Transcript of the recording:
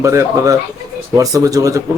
আপনারা হোয়াটসঅ্যাপে যোগাযোগ করুন।